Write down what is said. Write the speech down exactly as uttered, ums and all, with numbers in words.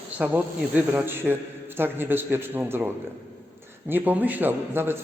Samotnie wybrać się w tak niebezpieczną drogę. Nie pomyślał nawet.